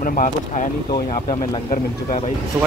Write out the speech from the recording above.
हमने बाहर कुछ खाया नहीं तो यहाँ पे हमें लंगर मिल चुका है भाई। तो।